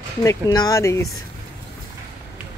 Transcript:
McNaughty's.